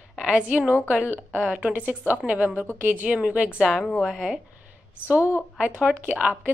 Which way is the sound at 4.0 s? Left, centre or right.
Centre.